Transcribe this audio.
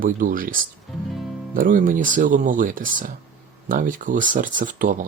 Байдужість. Даруй мені силу молитися, навіть коли серце втомлене.